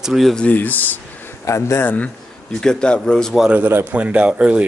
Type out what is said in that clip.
Three of these, and then you get that rose water that I pointed out earlier.